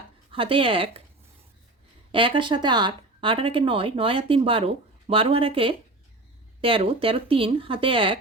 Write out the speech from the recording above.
হাতে 1, 1 আর সাথে 8, 8 আর একে 9, 9 আর 3 12, 12 আর একে 13, 13 3, হাতে 1।